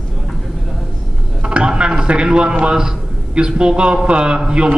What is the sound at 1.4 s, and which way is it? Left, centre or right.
A man's voice, right.